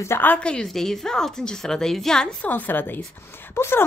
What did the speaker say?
Arka yüzdeyiz ve 6. sıradayız. Yani son sıradayız. Bu sıra.